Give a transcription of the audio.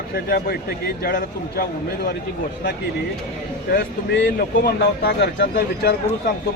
पक्षाच्या बैठकीत ज्यावेळेला तुमच्या उमेदवारीची घोषणा केली त्यावेळेस तुम्ही नको म्हणला होता, घरच्यांचा विचार करून सांगतो.